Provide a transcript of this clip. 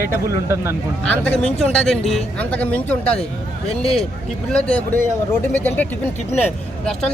Relatable ఉంటుంది అనుకుంటున్నాను. అంతకు మించి ఉంటుందండి, అంతకు మించి ఉంటుంది. ఎన్ని టిఫిన్లో ఇప్పుడు రోడ్డు మీద తింటే టిఫిన్ టిఫినే, రెస్టారెంట్.